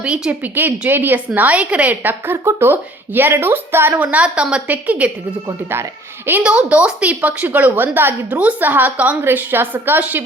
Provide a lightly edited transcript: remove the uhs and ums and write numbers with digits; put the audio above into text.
ಬಿಜೆಪಿಗೆ ಜೆಡಿಎಸ್ ನಾಯಕರೇ ಟಕ್ಕರ್ ಕೊಟ್ಟು ಎರಡೂ ಸ್ಥಾನವನ್ನ ತಮ್ಮ ತೆಕ್ಕೆಗೆ ತೆಗೆದುಕೊಂಡಿದ್ದಾರೆ. ಇಂದು ದೋಸ್ತಿ ಪಕ್ಷಗಳು ಒಂದಾಗಿದ್ರೂ ಸಹ ಕಾಂಗ್ರೆಸ್ ಶಾಸಕ ಶಿವ.